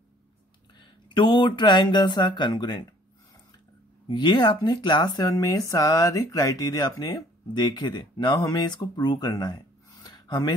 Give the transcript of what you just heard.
Two triangles are congruent. ये आपने class 7 में सारे क्राइटेरिया आपने देखे थे। नाउ हमें इसको प्रूव करना है। हमें।